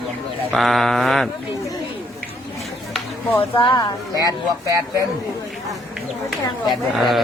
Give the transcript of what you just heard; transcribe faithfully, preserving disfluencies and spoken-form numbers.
ปาด บ่จ้า แปดบวกแปดเป็นแปดบวก เออ